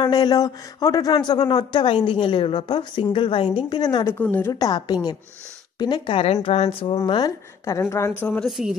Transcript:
ആണേലോ auto ട്രാൻസ്ഫോമറിന് ഒറ്റ winding അല്ലേ ഉള്ളൂ. അപ്പോൾ സിംഗിൾ വൈൻഡിങ്, പിന്നെ നടുക്കുന്നൊരു ടാപ്പിങ്. പിന്നെ current transformer.